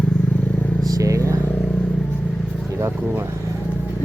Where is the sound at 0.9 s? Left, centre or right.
Right.